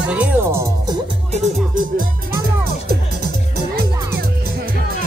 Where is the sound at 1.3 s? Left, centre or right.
Right.